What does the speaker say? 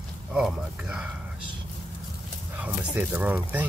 Oh my gosh. I almost said the wrong thing.